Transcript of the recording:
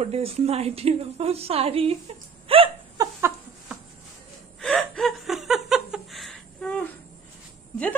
নাইটির ওপর শাড়ি। যেতে।